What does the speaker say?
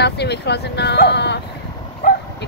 Krásně vychlazená.